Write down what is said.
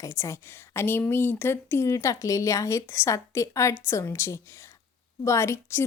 टाकायचं आहे. आणि मी इथं तीळ टाकलेले आहेत 7 ते 8 चमचे. बारीक.